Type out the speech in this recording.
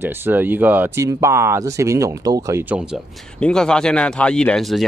者是一个金霸啊，这些品种都可以种植。您会发现呢，它一年时间。